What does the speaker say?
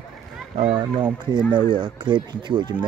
នាំគ្នានៅក្រេបជញ្ជក់ចំណ